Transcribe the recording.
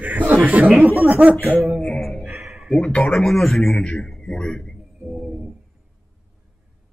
それはなかった。俺誰もいないですよ、日本人。俺。